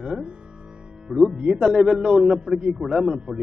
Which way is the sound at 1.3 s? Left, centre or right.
Centre.